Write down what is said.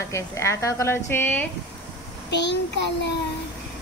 કહેશે. આ કયો કલર છે? Pink colour.